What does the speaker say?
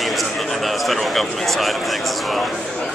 Teams and the federal government side of things as well.